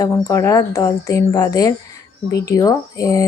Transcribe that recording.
করার 10 দিন বাদের ভিডিও।